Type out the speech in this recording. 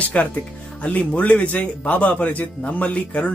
ಕಾರ್ತಿಕ್. ಅಲ್ಲಿ ಮುರಳಿ ವಿಜಯ್, ಬಾಬಾ ಅಪರಾಜಿತ್, ನಮ್ಮಲ್ಲಿ ಕರುಣ್.